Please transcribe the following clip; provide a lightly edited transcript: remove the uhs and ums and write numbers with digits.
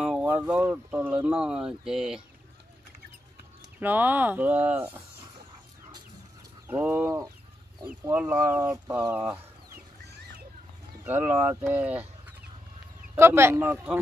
Qua đó tôi lên nó chị. Lo. Cô lo tờ cái lo chị. Có vẻ.